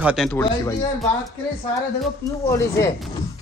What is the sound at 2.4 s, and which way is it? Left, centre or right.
Speech, centre.